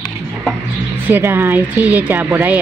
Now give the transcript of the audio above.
เสียดายที่ยายจ๋าบ่ได้